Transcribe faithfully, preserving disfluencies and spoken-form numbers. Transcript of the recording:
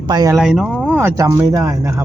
ไปอะไรเนาะจำไม่ได้นะครับ